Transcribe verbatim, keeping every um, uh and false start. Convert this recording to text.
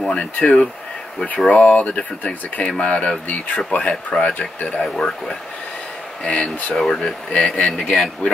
One and two, which were all the different things that came out of the triple het project that I work with. And so we're just, and again, we don't.